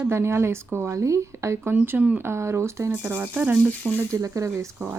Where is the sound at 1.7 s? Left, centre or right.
Right.